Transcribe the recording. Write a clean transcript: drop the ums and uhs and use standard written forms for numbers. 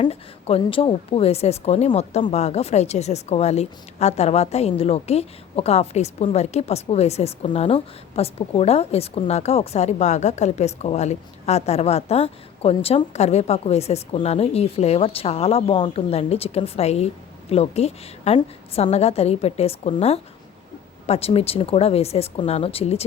And కొంచెం ఉప్పు వేసేసుకొని మొత్తం బాగా ఫ్రై చేసేసుకోవాలి. ఆ తర్వాత ఇందులోకి ఒక half tea spoon వరకు పసుపు వేసేసుకున్నాను. పసుపు కూడా వేసుకున్నాక ఒకసారి బాగా కలిపేసుకోవాలి. ఆ తర్వాత కొంచెం కరివేపాకు వేసేసుకున్నాను. ఈ ఫ్లేవర్ చాలా బాగుంటుందండి చికెన్ ఫ్రైలోకి. అండ్ సన్నగా తరిగి పెట్టేసుకున్న పచ్చిమిర్చిని కూడా వేసేసుకున్నాను. చిల్లీ.